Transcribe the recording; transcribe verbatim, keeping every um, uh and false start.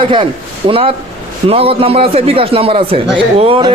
দেখেন, ওনার নগদ নাম্বার আছে, বিকাশ নাম্বার আছে। ওর।